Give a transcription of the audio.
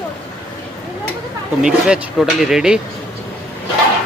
তো mix veg totally ready.